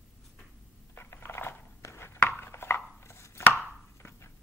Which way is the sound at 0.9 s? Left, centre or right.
Left.